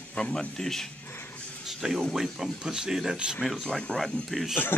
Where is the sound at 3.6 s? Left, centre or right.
Centre.